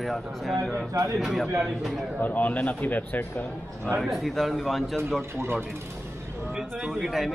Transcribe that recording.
आ सकते हैं, भी आपको। और ऑनलाइन आपकी वेबसाइट का? sitaramdiwanchand.co.in। Store की टाइमिंग।